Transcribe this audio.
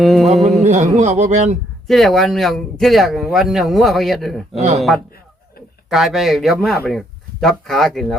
ว่ามันเนื้องัวบ่แม่น ที่เรียกว่าเนื้องัวเขาเฮ็ด เออ บัดกลายไปเดี๋ยวมาไปนี่จับขาขึ้นแล้ว